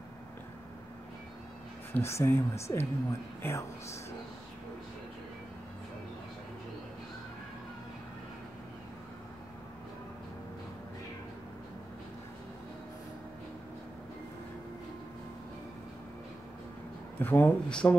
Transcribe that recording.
The same as everyone else. If someone